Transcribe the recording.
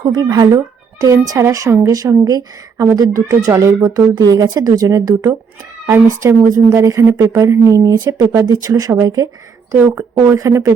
খুবই ভালো। ট্রেন ছাড়ার সঙ্গে সঙ্গেই আমাদের দুটো জলের বোতল দিয়ে গেছে, দুজনের দুটো। আর মিস্টার মজুমদার এখানে পেপার নিয়ে নিয়েছে, পেপার দিচ্ছিল সবাইকে। তো ও এখানে।